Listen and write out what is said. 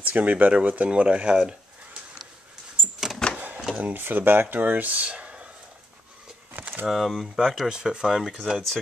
It's going to be better than what I had. And for the back doors, back doors fit fine because I had